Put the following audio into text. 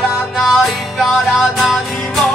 ないから何も。